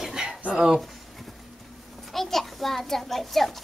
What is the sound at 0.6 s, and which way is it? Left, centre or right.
Speech, centre.